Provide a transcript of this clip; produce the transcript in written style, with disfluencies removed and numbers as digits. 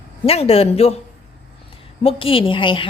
ยังเดินอยู่ เมื่อกี้นี่ให้